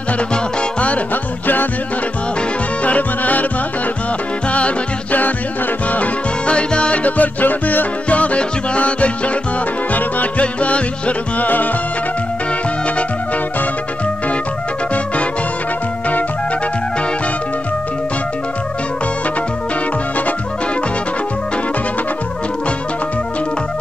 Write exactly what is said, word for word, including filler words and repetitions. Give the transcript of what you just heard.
نەرمە هەر هەموو گیانێ نەرمە نەرمە نەرمە نەرمە نەرمە گشت گیانێ نەرمە ئەی لای دەبەرچەمێ گاڵێ چیمادەی شەرمە نەرمەکەی باوی شەرمە.